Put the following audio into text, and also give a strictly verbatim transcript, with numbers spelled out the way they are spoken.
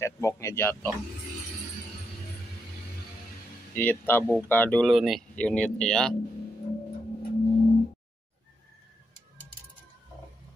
Setboxnya jatuh. Kita buka dulu nih unitnya ya.